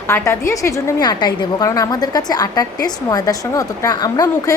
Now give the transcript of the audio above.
আটা দিয়ে, সেই জন্য আমি আটাই দেবো, কারণ আমাদের কাছে আটার টেস্ট ময়দার সঙ্গে অতটা আমরা মুখে।